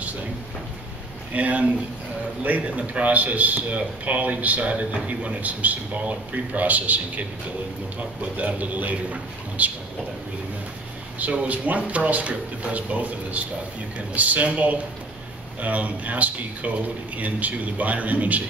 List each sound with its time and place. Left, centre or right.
1.3 s a man's voice: right
8.4 s a man's voice: right
11.1 s a man's voice: right